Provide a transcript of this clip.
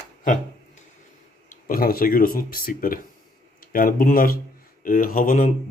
Heh. Bakın arkadaşlar, görüyorsunuz pislikleri. Yani bunlar havanın